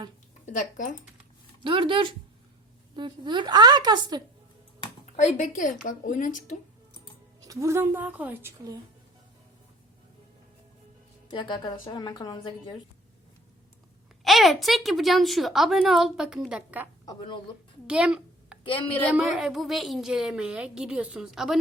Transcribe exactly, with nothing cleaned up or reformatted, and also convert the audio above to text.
Bir dakika. Dur dur. Dur dur. Aa, kastı. Hayır, bekle. Bak, oyundan çıktım. Buradan daha kolay çıkılıyor. Bir dakika arkadaşlar, hemen kanalımıza gidiyoruz. Evet, tek yapacağın şu. Abone ol. Bakın bir dakika. Abone olup. Game Gamer Gamer Ebu ve incelemeye giriyorsunuz. Abone